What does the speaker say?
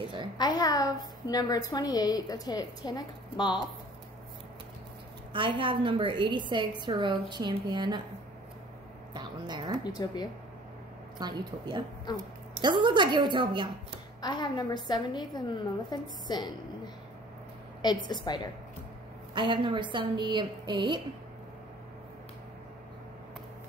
I have number 28, the Titanic Moth. I have number 86, Heroic Champion. That one there. Utopia. It's not Utopia. Oh. Doesn't look like Utopia. I have number 70, the Maleficent Sin. It's a spider. I have number 78.